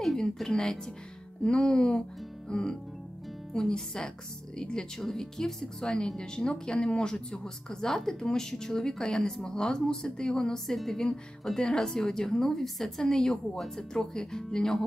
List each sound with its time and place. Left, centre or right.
0.2 s a woman's voice: centre
1.4 s music: centre
2.5 s a woman's voice: centre
3.5 s music: centre
4.6 s a woman's voice: centre